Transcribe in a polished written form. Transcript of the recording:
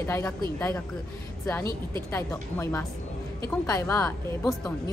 大学院大学ツアーに行ってきたいと思います。で、今回はボストン、ニュ